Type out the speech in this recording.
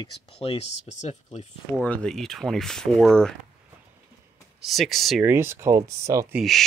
Takes place specifically for the E24 6 series called Southeast.